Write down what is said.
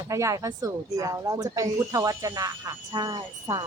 ธยายพระสูตร เดี๋ยวเราจะไป คุณเป็นพุทธวจนะค่ะ ใช่สา